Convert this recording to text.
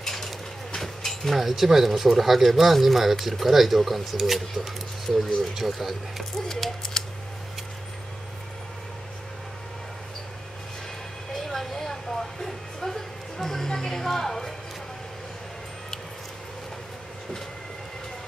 まあ1枚でもソール剥げば2枚落ちるから移動管潰えると、そういう状態。今ね、なんか翼。